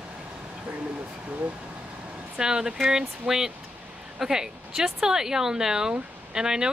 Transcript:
Draining the fuel. So the parents went, okay, just to let y'all know, and I know